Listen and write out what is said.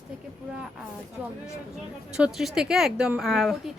থেকে পুরো 44 পর্যন্ত। 36 থেকে একদম। প্রতিটা।